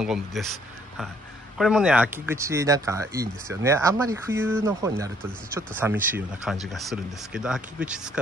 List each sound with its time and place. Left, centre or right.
0.0 s speech: centre
1.6 s speech: centre